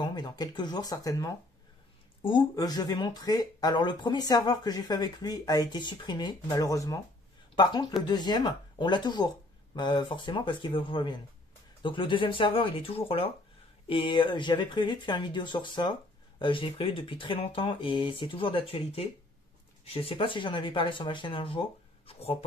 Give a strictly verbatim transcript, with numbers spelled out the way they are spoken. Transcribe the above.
Mais dans quelques jours certainement, où euh, je vais montrer. Alors le premier serveur que j'ai fait avec lui a été supprimé, malheureusement. Par contre, le deuxième, on l'a toujours. Euh, forcément, parce qu'il veut que je revienne. Donc le deuxième serveur, il est toujours là. Et euh, j'avais prévu de faire une vidéo sur ça. Euh, je l'ai prévu depuis très longtemps et c'est toujours d'actualité. Je sais pas si j'en avais parlé sur ma chaîne un jour. Je crois pas.